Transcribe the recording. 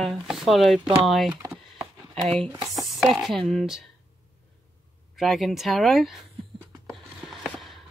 Followed by a second Dragon Tarot.